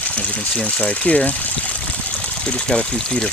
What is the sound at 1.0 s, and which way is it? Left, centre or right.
Speech, left.